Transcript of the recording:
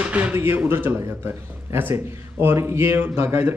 हैं तो ये उधर चला जाता है ऐसे, और ये धागा इधर।